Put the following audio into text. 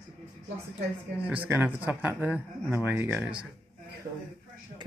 Lots of clothes going Just going over the top hat there, and away he goes. Cool.